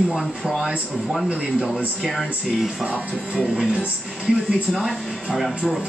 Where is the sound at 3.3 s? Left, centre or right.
Centre.